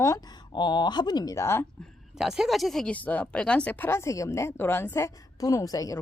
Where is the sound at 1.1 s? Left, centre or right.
Left.